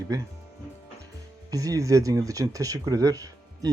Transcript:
Gibi. Bizi izlediğiniz için teşekkür eder.